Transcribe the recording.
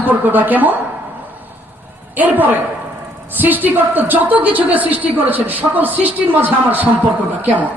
সম্পর্কটা কেমন? এরপরে সৃষ্টিকর্তা যত কিছুকে সৃষ্টি করেছেন সকল সৃষ্টির মাঝে আমার সম্পর্কটা কেমন?